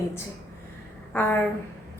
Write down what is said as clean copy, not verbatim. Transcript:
নিচ্ছি। আর